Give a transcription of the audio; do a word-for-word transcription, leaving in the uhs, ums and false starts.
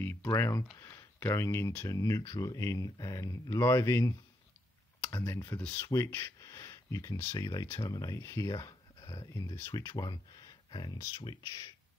Brown going into neutral in and live in. And then for the switch, you can see they terminate here uh, in the switch one and switch